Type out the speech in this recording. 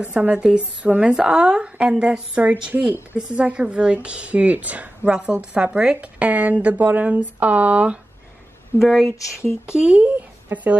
Some of these swimmers are, and they're so cheap. This is like a really cute ruffled fabric, and the bottoms are very cheeky. I feel